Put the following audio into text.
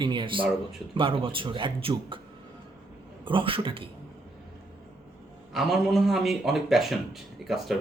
Years. 12 বছর ধরে কাজ 12 বছর, এক যুগ। রহস্যটা কি? আমার মনে হয় আমি অনেক প্যাশনেট এই কাজটার।